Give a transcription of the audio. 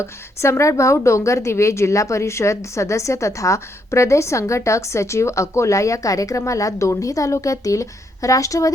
सम्राटभाऊ डोंगरदिवे, जिल्हा परिषद सदस्य तथा प्रदेश संघटक सचिव अकोला. या कार्यक्रमाला दोन्ही तालुक्यातील राष्ट्रवादी.